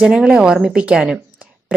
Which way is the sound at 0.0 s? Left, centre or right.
Centre.